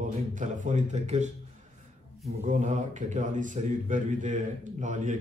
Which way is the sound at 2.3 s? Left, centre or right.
Right.